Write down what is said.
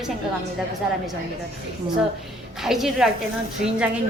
생각합니다. 그 사람의 정의를. 그래서 가위질을 할 때는 주인장의.